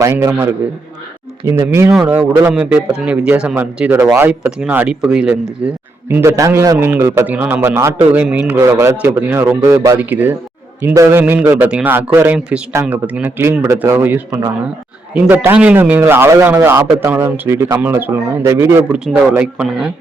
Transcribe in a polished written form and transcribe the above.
பயங்கரமாக இருக்குது. இந்த மீனோட உடல் அமைப்பே பார்த்தீங்கன்னா வித்தியாசமாக இருந்துச்சு. இதோட வாய் பார்த்தீங்கன்னா அடிப்பகுதியில் இருந்துச்சு. இந்த டேங்க்லினர் மீன்கள் பார்த்தீங்கன்னா நம்ம நாட்டு வகை மீன்களோட வளர்ச்சியை பார்த்தீங்கன்னா ரொம்பவே பாதிக்குது. இந்த வகை மீன்கள் பார்த்தீங்கன்னா அக்வாரியம் ஃபிஷ் டேங்கை பார்த்தீங்கன்னா க்ளீன் பண்ணுறதுக்காக யூஸ் பண்ணுறாங்க. இந்த டேங்லினர் மீன்கள் அழகானது ஆபத்தானதான்னு சொல்லிட்டு கமெண்ட்ல சொல்லுங்கள். இந்த வீடியோ பிடிச்சிருந்தா ஒரு லைக் பண்ணுங்கள்.